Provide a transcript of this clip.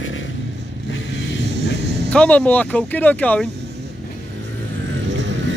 Come on, Michael, get her going.